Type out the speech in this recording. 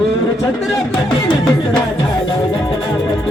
छत्रपती दुसरा झाला.